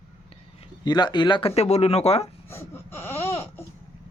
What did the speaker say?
हिला हिला कते बोलू नको हा.